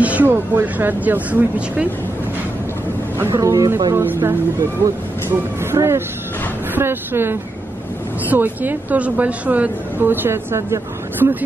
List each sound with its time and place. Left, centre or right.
0.0 s a woman's voice: centre
3.2 s speech: right
3.9 s a woman's voice: right